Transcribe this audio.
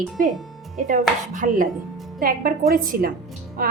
দেখবে এটাও বেশ ভাল লাগে। তো একবার করেছিলাম।